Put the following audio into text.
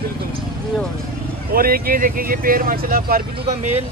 बिल्कुल। ये हो गया। और एक ये देखिए, ये पेयर माशाल्लाह पारबिलू का मेल।